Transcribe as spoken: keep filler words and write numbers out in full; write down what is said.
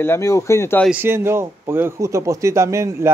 El amigo Eugenio estaba diciendo, porque justo posteé también la